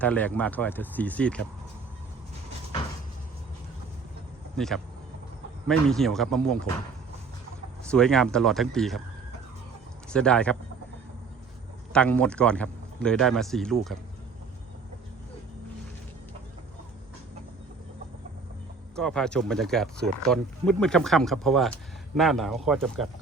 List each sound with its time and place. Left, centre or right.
0.0 s speech: centre
4.5 s speech: centre
7.9 s speech: centre
10.1 s speech: centre
11.9 s speech: centre
18.9 s speech: centre